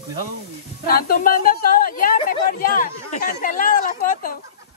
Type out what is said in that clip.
Cuidado. Están tumbando todo, ya, mejor ya. Cancelada la foto.